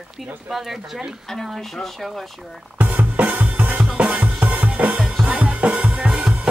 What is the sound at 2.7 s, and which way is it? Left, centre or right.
Music, right.